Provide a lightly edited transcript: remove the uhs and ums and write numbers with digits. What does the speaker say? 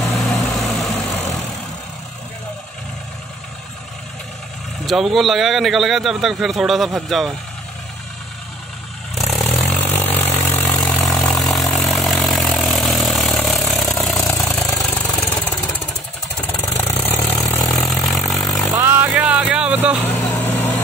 जब को लगेगा निकल गया, जब तक फिर थोड़ा सा फंस जावे। आ गया, आ गया अब तो।